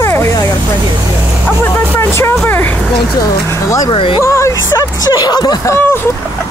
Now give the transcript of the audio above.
Oh yeah, I got a friend here too. I'm with my friend Trevor. We're going to the library. Vlogception on the phone.